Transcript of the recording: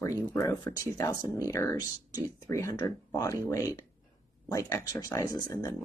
Where you row for 2,000 meters, do 300 body weight like exercises, and then